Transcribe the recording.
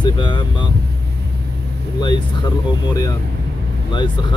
بصفة عامة. الله يسخر الأمور يا رب، الله يسخر.